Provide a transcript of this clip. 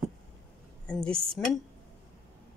عندي السمن.